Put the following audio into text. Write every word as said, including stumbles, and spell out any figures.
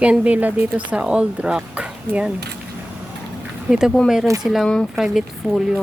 Weekend Villa dito sa Old Rock. Yan. Dito po mayroon silang private pool. Yung